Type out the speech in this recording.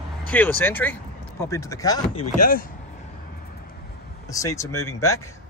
Keyless entry, pop into the car, here we go. The seats are moving back.